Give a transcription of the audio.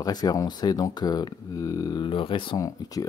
Référencer donc le récent.